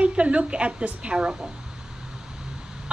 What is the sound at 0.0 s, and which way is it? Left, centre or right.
Female singing, right.